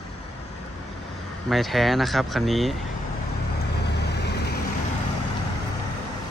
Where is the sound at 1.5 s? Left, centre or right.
Centre.